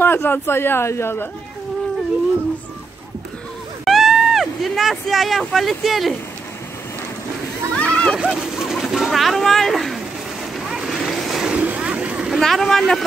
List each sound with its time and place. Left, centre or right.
0.0 s a man's voice: left
3.8 s a sound: centre
5.4 s speech: centre
7.7 s speech: centre
8.2 s speech: centre
10.7 s boat: centre
11.5 s vehicle: centre
12.4 s speech: centre